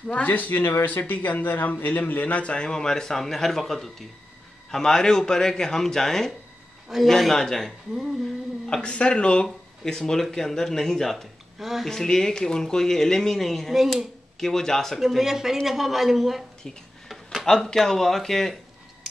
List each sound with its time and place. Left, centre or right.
0.1 s speech: left; by 7.7 s centre
8.8 s speech: centre
11.6 s a woman's voice: centre
11.9 s speech: centre
15.0 s a woman's voice: centre
17.5 s speech: centre